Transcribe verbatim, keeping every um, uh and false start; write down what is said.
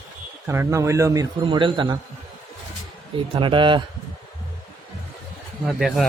থানার নাম হইল মিরপুর মডেল থানা। এই থানাটা আপনারা দেখা।